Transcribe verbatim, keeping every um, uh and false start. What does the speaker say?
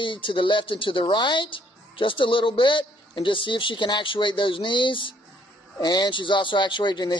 To the left and to the right, just a little bit, and just see if she can actuate those knees. And she's also actuating the